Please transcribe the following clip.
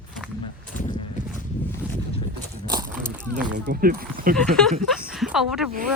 아, 우리 뭐야?